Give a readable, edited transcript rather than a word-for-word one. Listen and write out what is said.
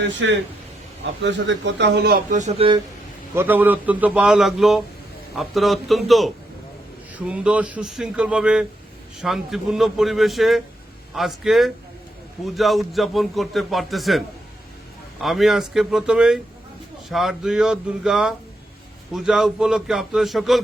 এসে আপনার সাথে কথা হলো, আপনার সাথে কথা বলে অত্যন্ত ভালো লাগলো। আপনারা অত্যন্ত সুন্দর সুশৃঙ্খলভাবে শান্তিপূর্ণ পরিবেশে আজকে পূজা উদযাপন করতে পারতেছেন। আমি আজকে প্রথমেই শারদীয় দুর্গা পূজা উপলক্ষে আপনাদের সকল।